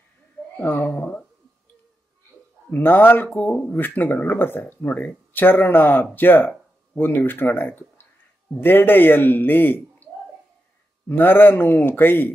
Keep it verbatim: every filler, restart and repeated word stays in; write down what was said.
ನಾಲ್ಕು ವಿಷ್ಣುಗಣಗಳು ಬರ್ತವೆ ನೋಡಿ. ಚರಣಾಬ್ಜ ಒಂದು ವಿಷ್ಣುಗಣ ಆಯಿತು. ದೆಡೆಯಲ್ಲಿ, ನರನೂಕೈ.